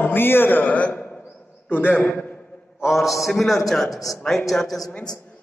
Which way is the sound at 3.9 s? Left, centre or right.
Left.